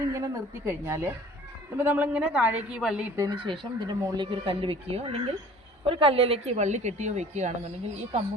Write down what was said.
ഇങ്ങനെ നിർത്തി കഴിഞ്ഞാൽ ഇപ്പോൾ നമ്മളിങ്ങനെ താഴേക്ക് ഈ വള്ളി ഇട്ടതിന് ശേഷം ഇതിന്റെ മുകളിലേക്ക് ഒരു കല്ല് വെക്കുകയോ അല്ലെങ്കിൽ ഒരു കല്ലിലേക്ക് ഈ വള്ളി കെട്ടിയോ വെക്കുകയാണെന്നുണ്ടെങ്കിൽ ഈ കമ്പ്.